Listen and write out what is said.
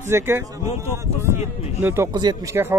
32 09 70. 09 70 ga.